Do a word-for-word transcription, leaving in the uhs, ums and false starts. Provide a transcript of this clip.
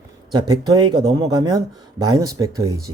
자, 벡터 A가 넘어가면 마이너스 벡터 A지.